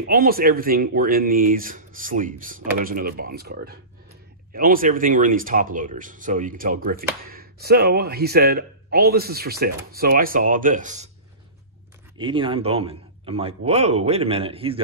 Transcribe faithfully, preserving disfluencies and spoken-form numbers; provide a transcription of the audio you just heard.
Almost everything were in these sleeves. Oh, there's another Bonds card. Almost everything were in these top loaders, so you can tell Griffey. So he said, all this is for sale. So I saw this, eighty-nine Bowman. I'm like, whoa, wait a minute. He's got